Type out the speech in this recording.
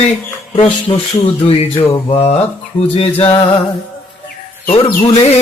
প্রশ্ন শুধুই জবাব খুঁজে যায়। তোর ভুলে।